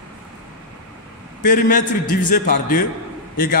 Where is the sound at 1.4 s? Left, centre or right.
Left.